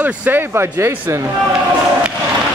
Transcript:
Another save by Jason.